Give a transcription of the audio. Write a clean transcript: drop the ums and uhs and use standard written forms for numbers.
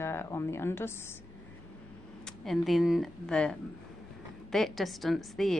On the Indus, and then that distance there.